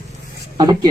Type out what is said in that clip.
ಅದಕ್ಕೆ.